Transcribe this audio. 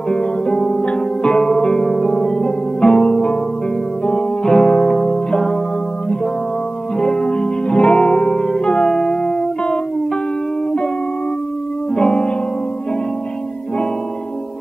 (no speech)